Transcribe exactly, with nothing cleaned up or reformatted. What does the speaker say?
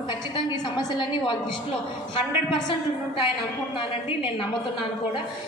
ఖచ్చితంగా ఈ సమస్యలన్నీ వాళ్ళ దృష్టిలో హండ్రెడ్ పర్సెంట్ ఉంటాయని అనుకుంటున్నానండి, నేను నమ్ముతున్నాను కూడా.